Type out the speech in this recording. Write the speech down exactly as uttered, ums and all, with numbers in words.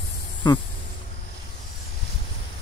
Hmm.